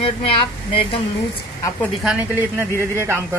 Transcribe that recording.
Minute में मैं एकदम लूज आपको दिखाने के लिए इतना धीरे धीरे काम कर।